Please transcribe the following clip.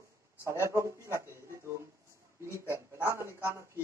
Sar-et Rongpi lake ilitum pini pen penang aningkan aphi.